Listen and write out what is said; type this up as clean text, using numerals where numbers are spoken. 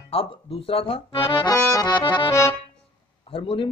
अब दूसरा था हारमोनियम।